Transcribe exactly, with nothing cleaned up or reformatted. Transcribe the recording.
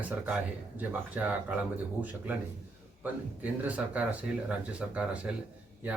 सारखं आहे, जे मागच्या काळामध्ये होऊ शकलं नाही. पण केंद्र सरकार असेल, राज्य सरकार असेल, या.